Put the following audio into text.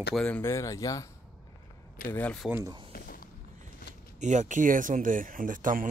Pueden ver allá, se ve al fondo. Y aquí es donde estamos.